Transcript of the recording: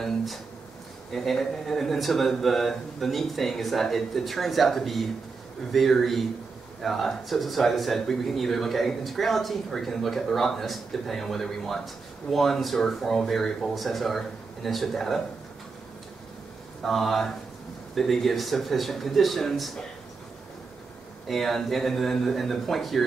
And so the neat thing is that it turns out to be very, so as I said, we can either look at integrality or we can look at Laurentness, depending on whether we want ones or formal variables as our initial data. They give sufficient conditions, and the point here